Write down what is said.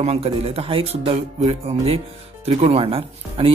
क्रमांक दिला आहे, तर हा एक सुद्धा म्हणजे त्रिकोण वाढणार आणि.